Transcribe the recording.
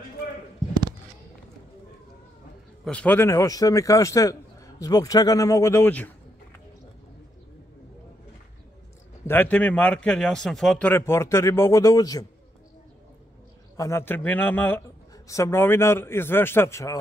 Gospodine, hoćete da mi kažete zbog čega ne mogu da uđem? Dajte mi marker, ja sam fotoreporter i mogu da uđem. A na tribinama sam novinar izveštač.